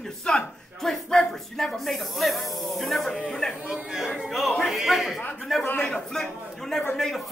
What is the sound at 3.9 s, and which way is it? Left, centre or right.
Speech, centre.